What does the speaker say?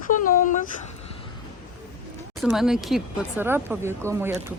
Економив. Це мене кіт поцарапав, якому я тут.